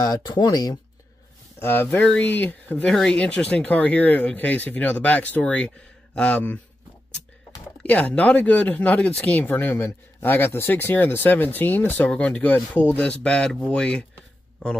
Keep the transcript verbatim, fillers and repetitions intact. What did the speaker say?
Uh, twenty. Uh, very, very interesting car here, in case if you know the backstory. Um, yeah, not a good, not a good scheme for Newman. I got the six here and the seventeen, so we're going to go ahead and pull this bad boy on.